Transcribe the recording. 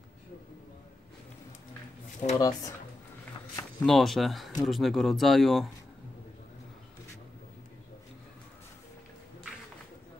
Oraz noże różnego rodzaju.